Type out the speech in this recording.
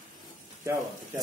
क्या बात है, क्या।